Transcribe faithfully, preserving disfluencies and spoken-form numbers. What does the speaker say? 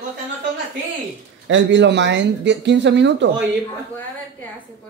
Cosas no son así. El Viloma en quince minutos. Oye, pues. Voy a ver qué hace.